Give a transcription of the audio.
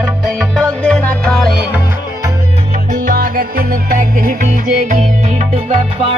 टलदे ना टाले। लागे तीन पैग डीजे की बीट पे।